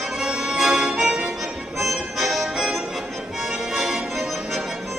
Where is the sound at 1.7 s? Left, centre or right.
Centre.